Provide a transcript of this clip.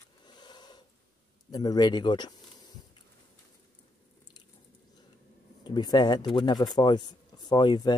Them are really good. To be fair, they wouldn't have a five.